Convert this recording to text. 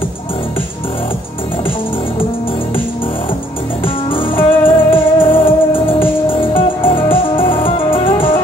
(no speech)